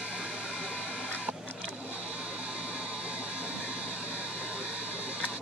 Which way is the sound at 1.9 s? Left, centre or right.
Right.